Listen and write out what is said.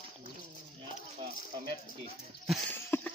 Ya, pamerki.